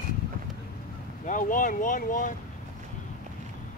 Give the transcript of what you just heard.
Now 1, 1, 1.